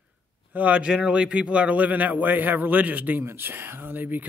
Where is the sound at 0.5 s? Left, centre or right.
Right.